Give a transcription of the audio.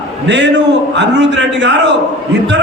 నేను అనిరుద్ రెడ్డి గారు ఇద్దరు.